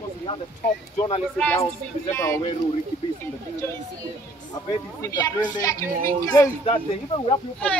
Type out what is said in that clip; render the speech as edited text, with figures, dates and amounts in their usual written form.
We have the top journalist in the house, Presenter Waweru, Ricky B is in the building, Abedi is in the building. Today is that day. Even we have people from